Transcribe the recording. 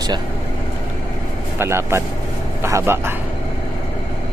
Siya. Palapad, pahaba.